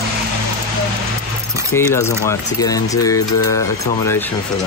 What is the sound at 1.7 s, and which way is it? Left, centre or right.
Speech, centre.